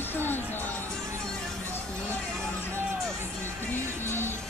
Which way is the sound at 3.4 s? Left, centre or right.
Right.